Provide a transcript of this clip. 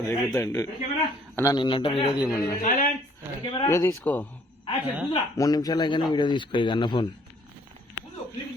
దిగుతాడు అన్న. నిన్నంటే video తీయమన్నా, video తీసుకో. 3 నిమిషాలు కానీ వీడియో తీసుకో ఇక అన్న ఫోన్.